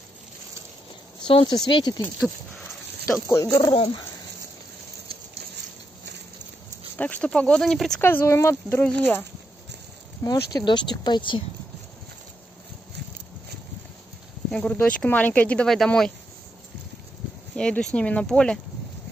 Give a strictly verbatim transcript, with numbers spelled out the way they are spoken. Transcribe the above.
Солнце светит, и тут такой гром. Так что погода непредсказуема, друзья. Можете дождик пойти. Я говорю, дочка маленькая, иди давай домой. Я иду с ними на поле.